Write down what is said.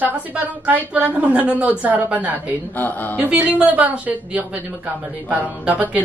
Kasi parang kahit wala namang nanonood sa harapan natin, yung feeling mo na parang shit, di ako pwede magkamali. Parang dapat kailangan.